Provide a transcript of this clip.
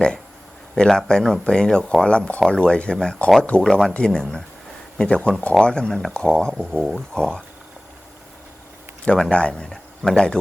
เวลาไปโน่นไปนี่เราขอร่ำขอรวยใช่ไหมขอถูกรางวัลที่หนึ่งนะ มีแต่คนขอทั้งนั้นนะขอโอ้โหขอ แล้วมันได้ไหมนะมันได้ทุก